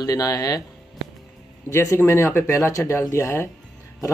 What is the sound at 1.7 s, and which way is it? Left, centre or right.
Speech, left.